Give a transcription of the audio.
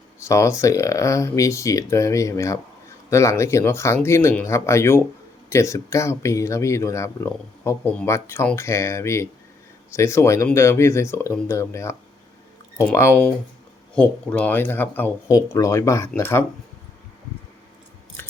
สอเสือมีขีดด้วยพี่เห็นไหมครับด้านหลังจะเขียนว่าครั้งที่หนึ่งนะครับ อายุ 79 ปีแล้วพี่ดูนะครับหลวงพ่อผมวัดช่องแคพี่ สวยๆน้ำเดิมพี่สวยๆน้ำเดิมเลยครับ ผมเอา 600นะครับ เอา 600 บาทนะครับ